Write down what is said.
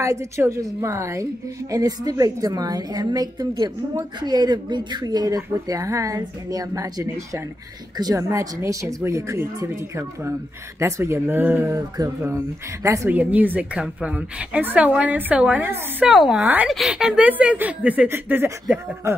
The children's mind and it stimulates their mind and make them get more creative, be creative with their hands and their imagination. Because your imagination is where your creativity come from. That's where your love come from. That's where your music come from. And so on and so on and so on. And this is.